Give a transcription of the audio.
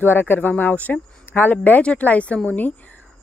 દ્વારા કરવામાં આવશે. હાલ બે જેટલા ઇસમોની.